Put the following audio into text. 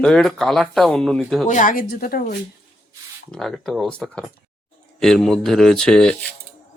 তবে এর কালারটা অন্য নিতে হবে। ওই আগের জুতোটা ওই। আগেরটার অবস্থা খারাপ। এর মধ্যে রয়েছে।